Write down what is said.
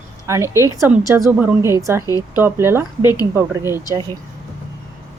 आणि एक चमचा जो भरून घ्यायचा आहे तो आपल्याला बेकिंग पावडर घ्यायची आहे.